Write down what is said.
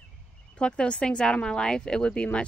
Pluck those things out of my life, it would be much